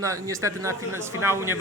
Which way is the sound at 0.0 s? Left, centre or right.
Centre.